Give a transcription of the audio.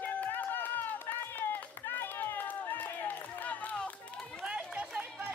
Brawo! Dajesz, dajesz, dajesz! Brawo! 26.